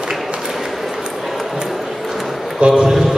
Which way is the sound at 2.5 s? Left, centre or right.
Right.